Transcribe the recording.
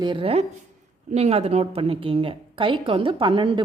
சொல்லிடுறேன், நீங்கள் அதை நோட் பண்ணிக்கிங்க. கைக்கு வந்து 12.